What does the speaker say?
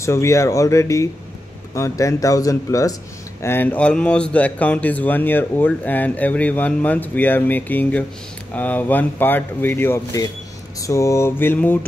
So we are already 10,000 plus, and almost the account is 1 year old, and every 1 month we are making one part video update. So we'll move.